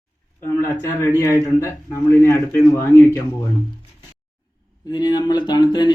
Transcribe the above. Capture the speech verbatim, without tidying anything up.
അപ്പോൾ നമ്മുടെ അച്ചാർ റെഡി ആയിട്ടുണ്ട്. നമ്മളിനി അടുപ്പിൽ നിന്ന് വാങ്ങി വയ്ക്കാൻ പോവുകയാണ്. ഇതിനി നമ്മൾ തണുത്തതിന്.